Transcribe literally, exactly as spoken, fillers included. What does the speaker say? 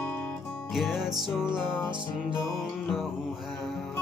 Get so lost and don't know how.